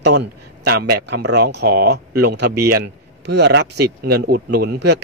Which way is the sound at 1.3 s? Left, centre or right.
Right.